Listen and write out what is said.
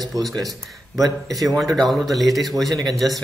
Postgres. But if you want to download the latest version, you can just